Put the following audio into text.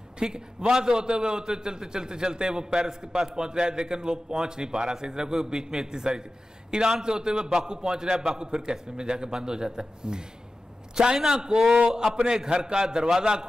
ठीक है, वहां से होते हुए होते चलते चलते चलते वो पेरिस के पास पहुंच रहा है, लेकिन वो पहुंच नहीं पा रहा सही तरह, कोई बीच में इतनी सारी चीज़। ईरान से होते हुए बाकू पहुंच रहा है, बाकू फिर कैस्पियन में जाके बंद हो जाता है। चाइना को अपने घर का दरवाजा।